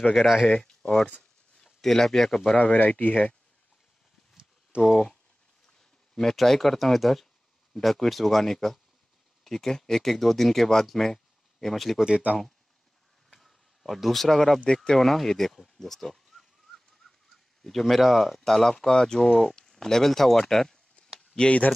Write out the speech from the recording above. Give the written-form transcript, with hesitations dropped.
वगैरह है और तेलापिया का बड़ा वैरायटी है। तो मैं ट्राई करता हूँ इधर डकवीड्स उगाने का, ठीक है। एक एक दो दिन के बाद मैं ये मछली को देता हूँ। और दूसरा अगर आप देखते हो ना, ये देखो दोस्तों, ये जो मेरा तालाब का जो लेवल था वाटर, ये इधर।